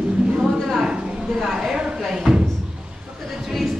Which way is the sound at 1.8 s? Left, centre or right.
Centre.